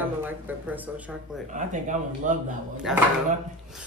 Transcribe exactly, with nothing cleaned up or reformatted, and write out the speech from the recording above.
I like the pretzel chocolate. I think I'm gonna love that one. I know.